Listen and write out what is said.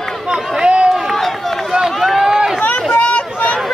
Come on, Paige! Go, guys! Come on, Brock! Come on,